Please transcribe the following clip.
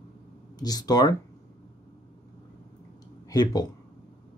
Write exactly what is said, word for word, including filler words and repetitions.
Distort, Ripple.